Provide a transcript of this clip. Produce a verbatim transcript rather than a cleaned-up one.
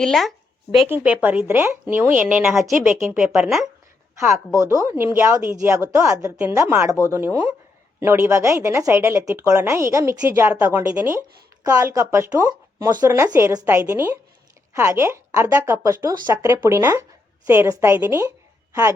ಇಲ್ಲ baking paper ಇದ್ದರೆ ನೀವು ಎಣ್ಣೆನ ಹಚ್ಚಿ ಬೇಕಿಂಗ್ ಪೇಪರ್ನ ಹಾಕ್ಬೋದು. ನಿಮ್ಗೆ ಯಾವ್ದು ಈಸಿ ಆಗುತ್ತೋ ಅದ್ರದಿಂದ ಮಾಡ್ಬೋದು ನೀವು. ನೋಡಿ, ಇವಾಗ ಇದನ್ನು ಸೈಡಲ್ಲಿ ಎತ್ತಿಟ್ಕೊಳ್ಳೋಣ. ಈಗ ಮಿಕ್ಸಿ ಜಾರ್ ತಗೊಂಡಿದ್ದೀನಿ. ಕಾಲು ಕಪ್ಪಷ್ಟು ಮೊಸರನ್ನ ಸೇರಿಸ್ತಾ ಇದ್ದೀನಿ. ಹಾಗೆ ಅರ್ಧ ಕಪ್ಪಷ್ಟು ಸಕ್ಕರೆ ಪುಡಿನ ಸೇರಿಸ್ತಾ ಇದ್ದೀನಿ. ಹಾಗೆ.